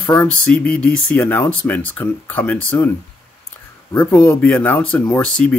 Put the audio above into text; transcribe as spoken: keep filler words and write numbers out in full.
Confirmed C B D C announcements con- coming soon. Ripple will be announcing more C B